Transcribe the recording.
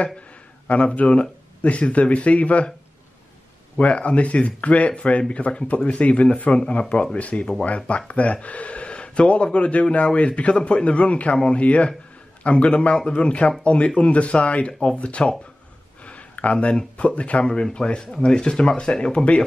And I've done, this is the receiver, and this is great frame because I can put the receiver in the front, and I've brought the receiver wire back there. So all I've got to do now is, because I'm putting the Runcam on here, I'm going to mount the Runcam on the underside of the top and then put the camera in place, and then it's just a matter of setting it up on beta.